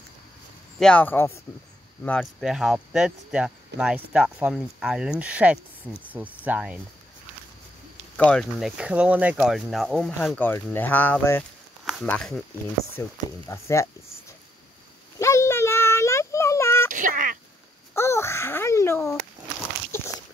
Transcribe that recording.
Der auch oftmals behauptet, der Meister von allen Schätzen zu sein. Goldene Krone, goldener Umhang, goldene Haare machen ihn zu dem, was er ist. Lalala, lalala. Oh, hallo. Ich